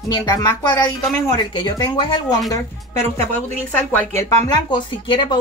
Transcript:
Mientras más cuadradito mejor. El que yo tengo es el Wonder, pero usted puede utilizar cualquier pan blanco. Si quiere puede